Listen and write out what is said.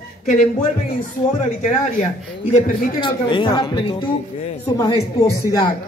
que le envuelven en su obra literaria y le permiten alcanzar a plenitud su majestuosidad.